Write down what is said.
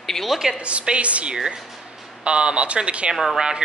If you look at the space here, I'll turn the camera around here.